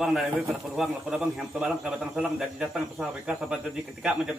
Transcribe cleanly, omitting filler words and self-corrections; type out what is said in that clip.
Dari laku duang, laku dabang, hiam kabalang, kabatang salang, jadi datang pesah beka sampai jadi ketika macam.